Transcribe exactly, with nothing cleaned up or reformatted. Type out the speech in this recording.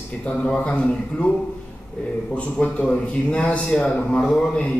Que están trabajando en el club, eh, por supuesto en gimnasia, los Mardones.